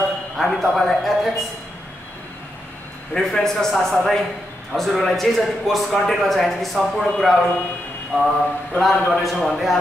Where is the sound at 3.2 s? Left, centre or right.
Centre.